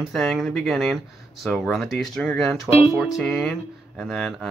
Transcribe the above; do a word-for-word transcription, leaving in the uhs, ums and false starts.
Thing in the beginning. So we're on the D string again, twelve, fourteen, and then.